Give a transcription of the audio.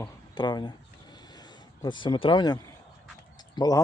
Травня. 27 травня. Балаган.